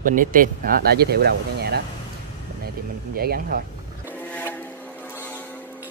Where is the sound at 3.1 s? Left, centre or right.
Right.